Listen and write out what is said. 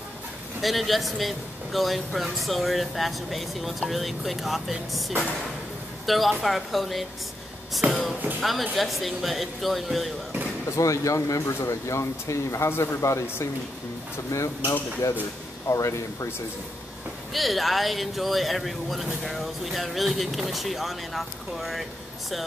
An adjustment going from slower to faster pace. He wants a really quick offense to throw off our opponents. So I'm adjusting, but it's going really well. As one of the young members of a young team, how's everybody seeming to meld together already in preseason? Good. I enjoy every one of the girls. We have really good chemistry on and off court. So.